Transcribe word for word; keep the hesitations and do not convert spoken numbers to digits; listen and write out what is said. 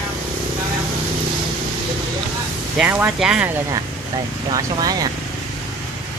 Chá quá chá ha cả nhà. Đây cái mã số máy nha.